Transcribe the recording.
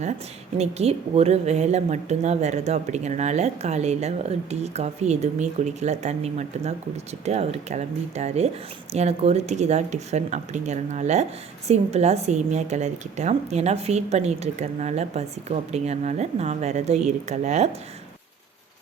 இன்றைக்கி ஒரு வேளை மட்டும்தான் விரதம் அப்படிங்கிறனால காலையில் டீ காஃபி எதுவுமே குடிக்கல, தண்ணி மட்டும்தான் குடிச்சிட்டு அவர் கிளம்பிட்டார். எனக்கு ஒருத்திக்கு தான் டிஃபன் அப்படிங்கிறனால சிம்பிளாக சேமியா கிளறிக்கிட்டேன். ஏன்னா ஃபீட் பண்ணிகிட்ருக்கறனால பசிக்கும் அப்படிங்கிறனால நான் விரதம் இருக்கலை.